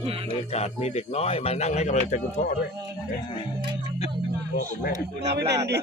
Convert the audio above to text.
บรรยากาศมีเด็กน้อยมานั่งให้กำลังใจคุณพ่อด้วย พ่อคุณแม่ ไม่เป็นดี